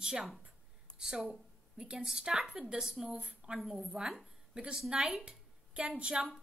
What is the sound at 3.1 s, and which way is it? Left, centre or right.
Speech, right.